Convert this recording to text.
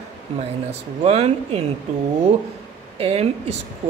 minus 1 into m square.